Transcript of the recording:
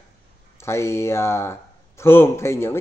Thì thường thì những